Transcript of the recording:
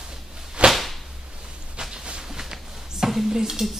Серебристый.